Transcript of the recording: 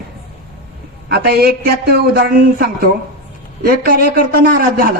आता एक त्यात उदाहरण सांगतो. एक कार्यकर्ता नाराज झाला.